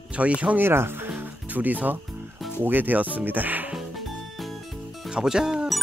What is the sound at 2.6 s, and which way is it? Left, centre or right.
Speech, right.